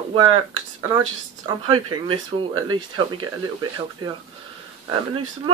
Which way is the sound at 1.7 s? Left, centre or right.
Right.